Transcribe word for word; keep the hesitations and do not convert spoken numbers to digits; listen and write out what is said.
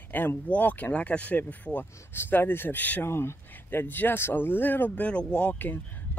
And walking, like I said before, studies have shown that just a little bit of walking.